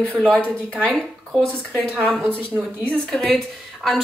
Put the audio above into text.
Für Leute, die kein großes Gerät haben und sich nur dieses Gerät anschauen.